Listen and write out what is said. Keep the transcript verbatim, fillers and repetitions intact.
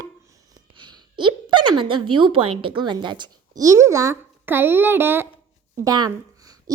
இப்போ நம்ம அந்த வியூ பாயிண்ட்டுக்கு வந்தாச்சு. இதுதான் கல்லடை டேம்.